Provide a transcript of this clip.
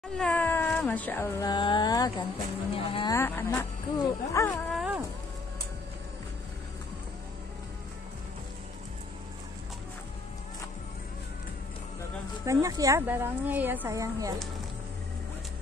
Halo, Masya Allah, gantengnya anakku. Ah. Banyak ya barangnya ya sayang ya.